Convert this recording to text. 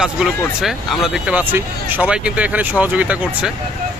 কাজগুলো করছে। আমরা দেখতে পাচ্ছি সবাই কিন্তু এখানে সহযোগিতা করছে।